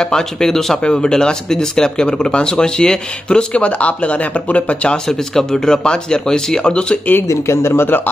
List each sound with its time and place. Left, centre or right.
0.0 s speech: centre; by 4.9 s left
4.9 s speech: centre
7.2 s speech: left